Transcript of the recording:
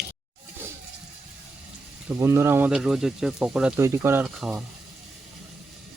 তো বন্ধুরা, আমাদের রোজ হচ্ছে পকোড়া তৈরি করার খাওয়া।